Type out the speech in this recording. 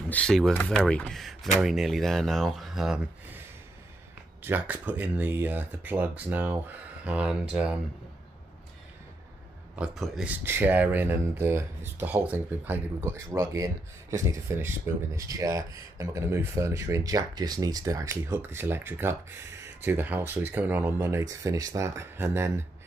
You can see we're very, very nearly there now. Jack's put in the plugs now, and I've put this chair in, and the whole thing's been painted. We've got this rug in. Just need to finish building this chair, then we're going to move furniture in. Jack just needs to actually hook this electric up to the house, so he's coming on Monday to finish that, and then